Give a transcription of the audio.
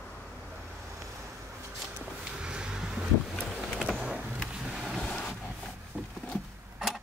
(no speech)